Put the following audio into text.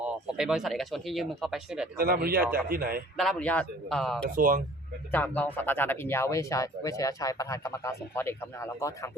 ผมเป็นบริษัทเอกชนที่ยื่นมือเข้าไปช่วยเหลือทาง ได้รับอนุญาตจากที่ไหน ได้รับอนุญาต กระทรวง จากรองศาสตราจารย์อภิญญาเวชยชัยประธานกรรมการสงเคราะห์เด็กทำงานแล้วก็ทาง